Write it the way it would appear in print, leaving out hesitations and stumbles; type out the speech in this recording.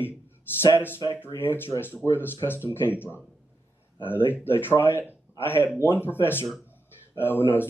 Satisfactory answer as to where this custom came from. They try it. I had one professor when I was